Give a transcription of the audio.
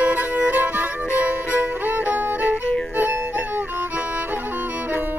(no speech)